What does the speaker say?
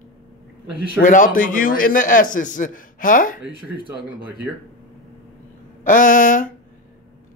Are you sure Without the U and the S's. Huh? Are you sure you're talking about here?